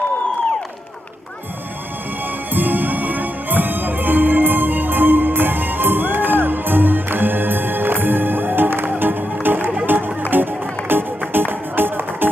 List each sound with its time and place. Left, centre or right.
2.5 s music: right